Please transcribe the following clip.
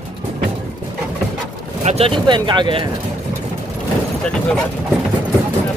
आप चड्डी पहन के आ गए हैं, चलिए कोई बात नहीं।